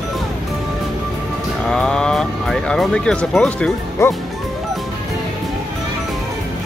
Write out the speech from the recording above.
I don't think you're supposed to. Oh.